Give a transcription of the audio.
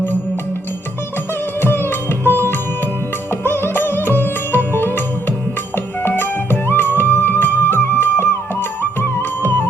(no speech)